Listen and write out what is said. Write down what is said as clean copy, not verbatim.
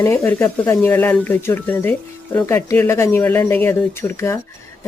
ഞാൻ ഒരു കപ്പ് കഞ്ഞിവെള്ളമാണ് ഒഴിച്ചു കൊടുക്കുന്നത്. നമ്മൾ കട്ടിയുള്ള കഞ്ഞിവെള്ളം ഉണ്ടെങ്കിൽ അത് ഒഴിച്ചു കൊടുക്കുക.